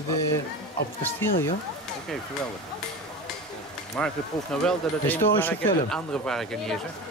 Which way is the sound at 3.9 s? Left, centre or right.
Centre.